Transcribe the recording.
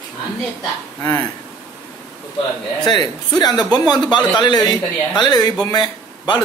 ஆ. சூப்பரா இருக்கு. சரி சூர்யா, அந்த பொம்மை வந்து பாலு தலையில வை, தலையில வை பொம்மை. பாலு.